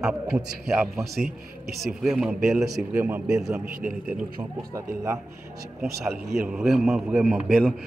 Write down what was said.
Ap kontinye ap vanse e se vrèman bèl, se vrèman bèl zanmi fidèl entènot, jan w konstate l la, se konsa l ye, vrèman, vrèman bèl.